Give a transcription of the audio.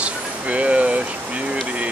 Fish beauty.